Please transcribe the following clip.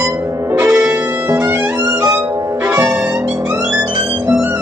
(no speech)